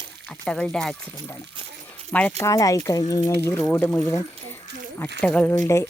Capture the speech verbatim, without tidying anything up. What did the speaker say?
അട്ടകളുടെ ആക്സിഡന്റാണ്. മഴക്കാലമായി കഴിഞ്ഞ് കഴിഞ്ഞാൽ ഈ റോഡ് മുഴുവൻ അട്ടകളുടെ.